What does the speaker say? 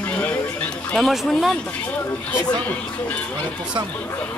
Bah moi je vous demande. Voilà pour ça, moi.